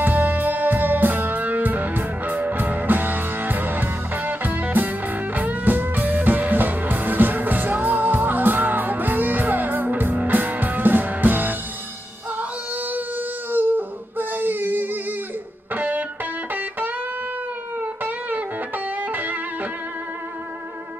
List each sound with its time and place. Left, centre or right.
0.0 s music: right
13.5 s a sound: right
15.7 s music: right
17.7 s music: right